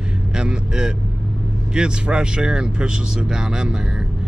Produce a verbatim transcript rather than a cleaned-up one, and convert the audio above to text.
And it gets fresh air and pushes it down in there.